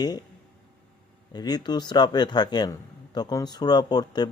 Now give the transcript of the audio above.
ঋতুস্রাবে থাকেন তখন সূরা পড়তে।